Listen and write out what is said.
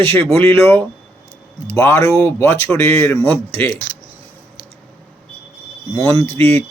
সে বলিল, 12 বছরের মধ্যে। মন্ত্রী।